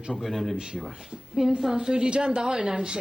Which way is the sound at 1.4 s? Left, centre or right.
Centre.